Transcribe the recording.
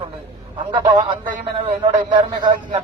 சொல்லி அங்கேயும் என்னோட எல்லாருமே.